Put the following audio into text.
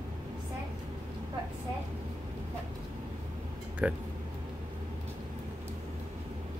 Sit. Sit. No. Good.